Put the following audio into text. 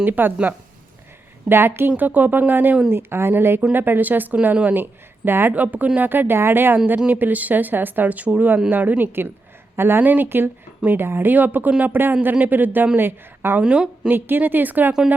పద్మ. డాడ్కి ఇంకా కోపంగానే ఉంది, ఆయన లేకుండా పెళ్లి చేసుకున్నాను అని. డాడ్ ఒప్పుకున్నాక డాడే అందరినీ పిలిచి చేస్తాడు చూడు అన్నాడు నిఖిల్. అలానే నిఖిల్, మీ డాడీ ఒప్పుకున్నప్పుడే అందరినీ పిలుద్దాంలే. అవును, నిక్కీని తీసుకురాకుండా.